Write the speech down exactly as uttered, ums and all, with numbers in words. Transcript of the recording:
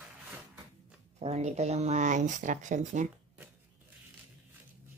So, dito yung mga instructions niya.